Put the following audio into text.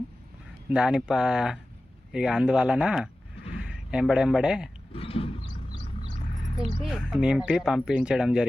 ఇక అందువలన ఎంబడెంబడే నింపి పంపించడం జరిగింది.